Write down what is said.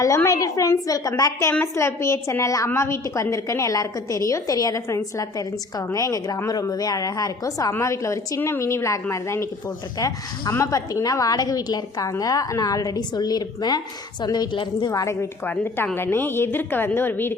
Hello my dear friends, welcome back to MS love PA channel. அம்மா வீட்டுக்கு வந்திருக்கேன்னு எல்லாருக்கும் தெரியும். தெரியாத ஃப்ரெண்ட்ஸ்லாம் தெரிஞ்சுக்கோங்க. எங்கள் கிராமம் ரொம்பவே அழகாக இருக்கும். ஸோ அம்மா வீட்டில் ஒரு சின்ன மினி விளாக் மாதிரி தான் இன்றைக்கி போட்டிருக்கேன். அம்மா பார்த்திங்கன்னா வாடகை வீட்டில் இருக்காங்க. நான் ஆல்ரெடி சொல்லியிருப்பேன், சொந்த வீட்டிலேருந்து வாடகை வீட்டுக்கு வந்துட்டாங்கன்னு. எதிர்க்க வந்து ஒரு வீடு.